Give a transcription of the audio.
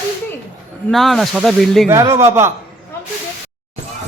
না না, সাদা বিল্ডিং। বাবা।